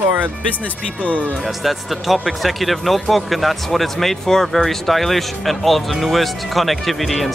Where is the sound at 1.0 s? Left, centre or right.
Left.